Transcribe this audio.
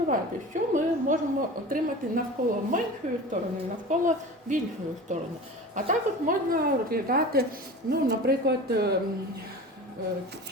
Що ми можемо отримати навколо меншої сторони, навколо більшої сторони. А також можна розглядати, ну, наприклад,